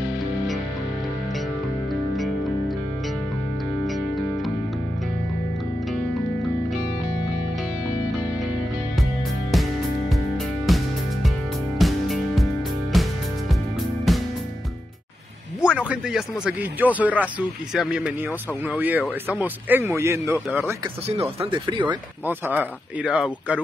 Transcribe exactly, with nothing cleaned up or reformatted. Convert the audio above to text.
Bueno, gente, ya estamos aquí. Yo soy Razuk y sean bienvenidos a un nuevo video. Estamos en Mollendo. La verdad es que está haciendo bastante frío, ¿eh? Vamos a ir a buscar